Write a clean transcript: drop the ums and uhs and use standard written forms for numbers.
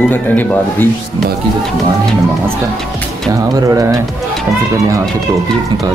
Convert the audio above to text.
करने के बाद भी बाकी जो सामान है नमाज का यहाँ पर बड़ा है। सबसे पहले यहाँ से टोपी निकाल।